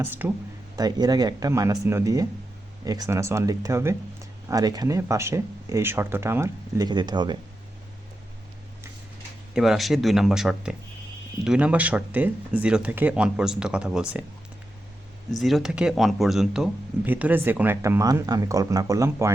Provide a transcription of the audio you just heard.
Two, তাই এর আগে একটা মাইনাস চিহ্ন দিয়ে x minus one লিখতে হবে, আর এখানে পাশে এই শর্তটা আমার লিখে দিতে হবে। এবার আসি 2 নম্বর শর্তে। 2 নম্বর শর্তে 0 থেকে 1 পর্যন্ত কথা বলছে। 0 থেকে 1 পর্যন্ত ভিতরে যে কোনো একটা মান আমি কল্পনা করলাম।